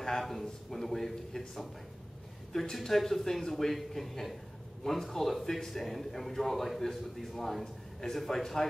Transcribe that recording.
Happens when the wave hits something. There are two types of things a wave can hit. One's called a fixed end, and we draw it like this with these lines, as if I tied